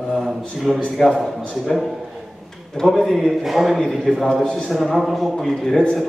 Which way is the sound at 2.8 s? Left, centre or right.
Centre.